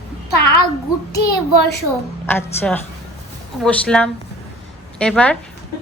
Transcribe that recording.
পা গুটিয়ে বসো। আচ্ছা, বসলাম। এবার?